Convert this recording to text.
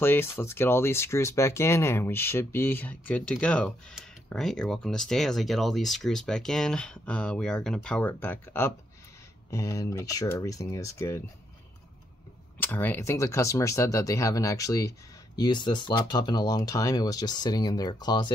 Place. Let's get all these screws back in and we should be good to go. All right, you're welcome to stay as I get all these screws back in. We are going to power it back up and make sure everything is good. All right, I think the customer said that they haven't actually used this laptop in a long time. It was just sitting in their closet.